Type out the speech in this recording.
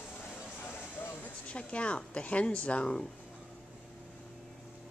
Let's check out the hen zone.